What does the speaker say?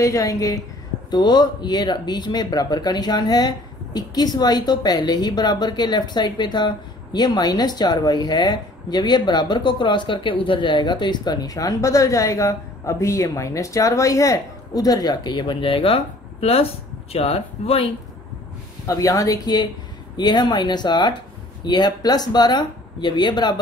जाएंगे। तो ये बीच में बराबर का निशान है, 21y तो पहले ही बराबर के लेफ्ट साइड पे था, ये माइनस 4y है, जब ये बराबर को क्रॉस करके उधर जाएगा तो इसका निशान बदल जाएगा। अभी ये माइनस 4y है, उधर जाके ये बन जाएगा प्लस 4y। अब यहां देखिए ये है माइनस 8, ये है प्लस 12, जब ये बराबर।